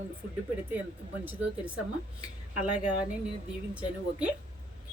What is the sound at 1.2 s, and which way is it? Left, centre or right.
Speech, centre.